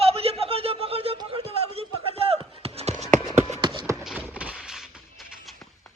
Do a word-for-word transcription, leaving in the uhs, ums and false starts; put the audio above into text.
બાબુજી, પકડજો, પકડજો, પકડજો, બાબુજી, પકડજો.